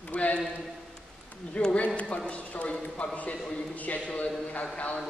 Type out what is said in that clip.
When you're ready to publish the story, you can publish it, or you can schedule it, and we have a calendar.